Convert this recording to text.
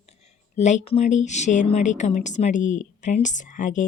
Like ಮಾಡಿ, share ಮಾಡಿ, comments ಮಾಡಿ ಫ್ರೆಂಡ್ಸ್. ಹಾಗೆ.